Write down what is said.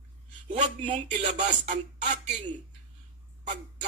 Huwag mong ilabas ang aking pagka.